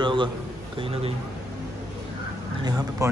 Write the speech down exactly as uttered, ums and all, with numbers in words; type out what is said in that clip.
होगा कहीं ना कहीं। यहाँ पे।